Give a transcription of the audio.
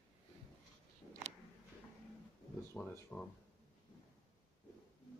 This one is from.